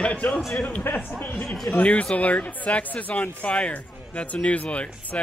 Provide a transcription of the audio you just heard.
I told you. News alert, sex is on fire. That's a news alert.